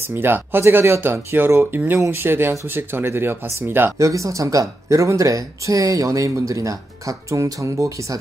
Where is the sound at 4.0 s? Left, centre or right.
Right.